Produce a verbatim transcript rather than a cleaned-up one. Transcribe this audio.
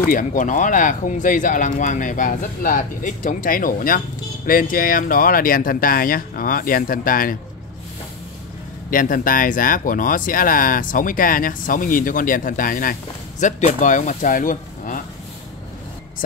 Điểm của nó là không dây dạ làng hoàng này và rất là tiện ích chống cháy nổ nhá. Lên cho em đó là đèn thần tài nhá. Đó, đèn thần tài này. Đèn thần tài giá của nó sẽ là sáu mươi k nhá, sáu mươi nghìn cho con đèn thần tài như này. Rất tuyệt vời ông mặt trời luôn. Đó.